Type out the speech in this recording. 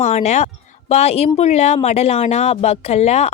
இம்புள்ள மடலானா பக்கல்ல.